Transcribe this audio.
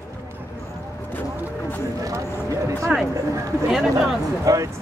Hi, Anna Johnson. All right.